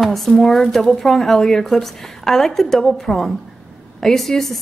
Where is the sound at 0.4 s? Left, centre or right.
Centre.